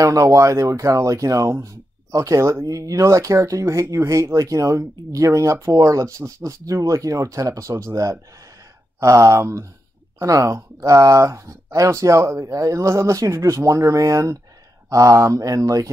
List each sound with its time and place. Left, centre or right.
0.0 s speech: right